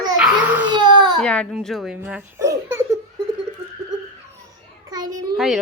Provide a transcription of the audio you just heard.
Açılmıyor. Yardımcı olayım, ver. Kalem. Hayır.